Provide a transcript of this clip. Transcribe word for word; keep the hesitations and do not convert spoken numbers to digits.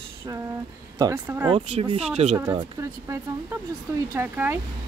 Tak, restauracji, bo są oczywiście, że tak. Które ci powiedzą, dobrze, stój i czekaj.